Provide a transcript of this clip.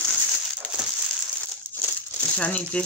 Which I need to